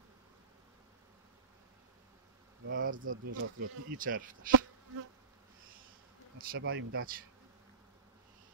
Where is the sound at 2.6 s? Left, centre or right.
Right.